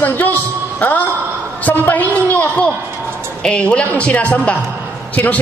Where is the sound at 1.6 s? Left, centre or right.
Left.